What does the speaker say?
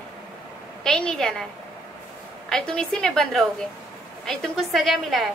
कहीं नहीं जाना है। आज तुम इसी में बंद रहोगे, आज तुमको सजा मिला है।